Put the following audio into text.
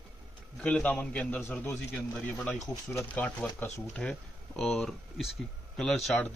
गले दामन के अंदर जरदोजी के अंदर ये बड़ा ही खूबसूरत गांठ वर्क का सूट है और इसकी कलर चार्ट।